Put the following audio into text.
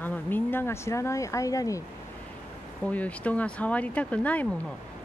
みんなが知らない間にこういう人が触りたくないもの。